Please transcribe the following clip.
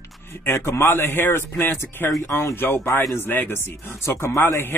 And Kamala Harris plans to carry on Joe Biden's legacy. So Kamala